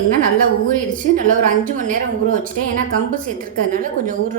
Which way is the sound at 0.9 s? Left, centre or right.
Right.